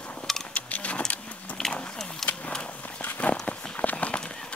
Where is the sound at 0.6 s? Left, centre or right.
Left.